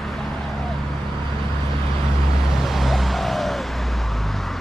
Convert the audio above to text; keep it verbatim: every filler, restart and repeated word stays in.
(no speech)